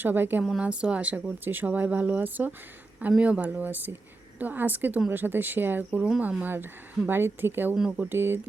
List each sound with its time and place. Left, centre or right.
0.0 s speech: right
0.6 s speech: centre
6.0 s speech: centre
6.4 s a woman's voice: right
7.8 s speech: centre
8.1 s a woman's voice: right